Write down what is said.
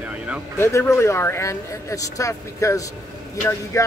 Now, you know? They really are, and it's tough because, you know, you got.